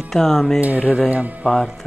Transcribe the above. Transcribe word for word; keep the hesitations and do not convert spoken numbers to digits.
Gita me Hridayam Partha.